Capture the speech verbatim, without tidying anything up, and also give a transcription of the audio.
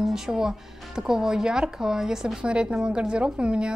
Ничего такого яркого. Если посмотреть на мой гардероб, у меня